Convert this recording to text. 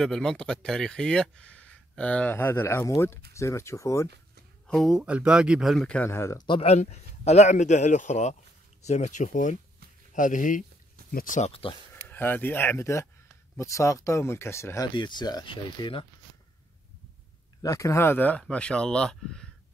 بالمنطقة التاريخية. هذا العمود زي ما تشوفون هو الباقي بهالمكان هذا. طبعا الأعمدة الأخرى زي ما تشوفون هذه متساقطة، هذه أعمدة متساقطة ومنكسرة، هذه أجزاء شايفينه. لكن هذا ما شاء الله.